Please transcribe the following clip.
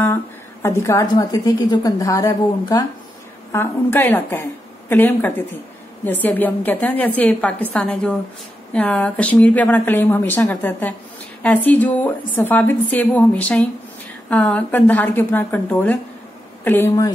अधिकार जमाते थे कि जो कंधार है वो उनका इलाका है, क्लेम करते थे। जैसे अभी हम कहते हैं, जैसे पाकिस्तान है जो कश्मीर पे अपना क्लेम हमेशा करता रहता है, ऐसी जो सफाविद से वो हमेशा ही कंधार के अपना कंट्रोल क्लेम।